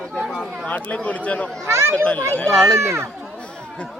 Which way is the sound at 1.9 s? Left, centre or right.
Left.